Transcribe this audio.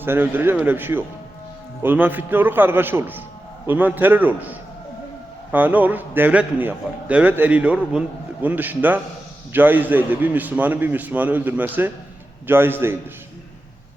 Seni öldüreceğim, öyle bir şey yok. O zaman fitne olur, kargaşa olur. O zaman terör olur. Ha ne olur? Devlet bunu yapar. Devlet eliyle olur. Bunun dışında caiz değildir. Bir Müslümanın bir Müslümanı öldürmesi caiz değildir.